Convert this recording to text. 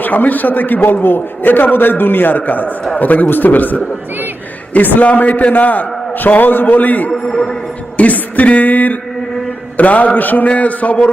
স্বামীর সাথে কি বলবো, এটা বোধহয় দুনিয়ার কাজ। কথা কি বুঝতে পারছেন? ইসলাম এটা না। সহজ বলি, স্ত্রীর রাগ শুনে সবর।